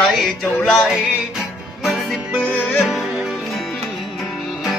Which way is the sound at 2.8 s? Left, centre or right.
Centre.